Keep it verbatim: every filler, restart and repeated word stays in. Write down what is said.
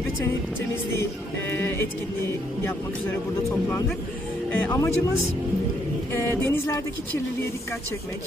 Temizliği etkinliği yapmak üzere burada toplandık. Amacımız denizlerdeki kirliliğe dikkat çekmek.